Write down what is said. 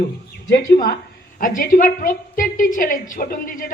জেঠিমা, আর জেঠিমার প্রত্যেকটি ছেলে, ছোটনদি যেটা।